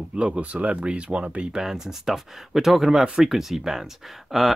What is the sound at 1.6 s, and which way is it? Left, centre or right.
Speech, centre.